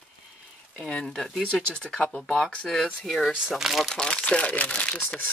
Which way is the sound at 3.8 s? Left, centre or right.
Centre.